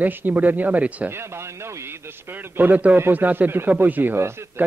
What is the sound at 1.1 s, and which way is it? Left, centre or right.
Speech, right.